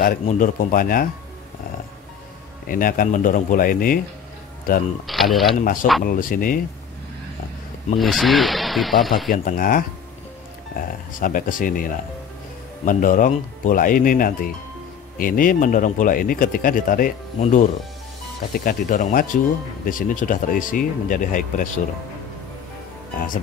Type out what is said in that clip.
Tarik mundur pompanya. Nah, ini akan mendorong bola ini dan aliran masuk melalui sini, mengisi pipa bagian tengah, nah, sampai ke sini. Nah, mendorong bola ini nanti. Ini mendorong bola ini ketika ditarik mundur. Ketika didorong maju, di sini sudah terisi menjadi high pressure. Nah,